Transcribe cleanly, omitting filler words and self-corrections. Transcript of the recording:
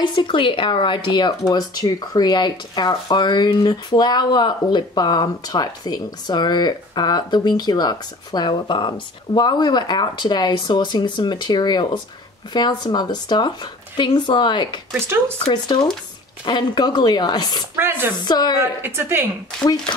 Basically, our idea was to create our own flower lip balm type thing. So the Winky Lux flower balms. While we were out today sourcing some materials, we found some other stuff. Things like crystals and goggly eyes. Random, so but it's a thing. We